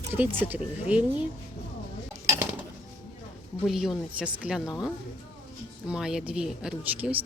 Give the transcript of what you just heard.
33 гривні. Бульйонниця скляна, має дві ручки ось.